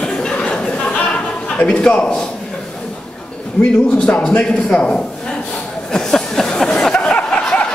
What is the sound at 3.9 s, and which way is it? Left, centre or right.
Speech, centre.